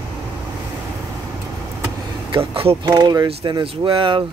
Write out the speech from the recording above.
Got cup holders then as well.